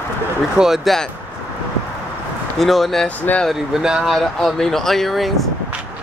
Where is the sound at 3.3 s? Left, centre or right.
Left.